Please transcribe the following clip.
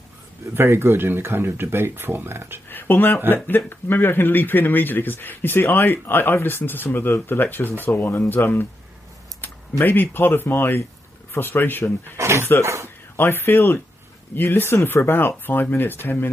Very good in the kind of debate format. Well, now, maybe I can leap in immediately, because, you see, I've listened to some of the lectures and so on, and maybe part of my frustration is that I feel you listen for about 5 minutes, 10 minutes,